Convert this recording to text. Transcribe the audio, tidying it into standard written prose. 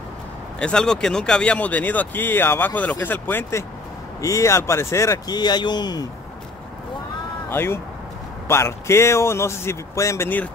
Es algo que nunca habíamos venido aquí abajo de lo que es el puente. Y al parecer aquí hay un parqueo. No sé si pueden venir.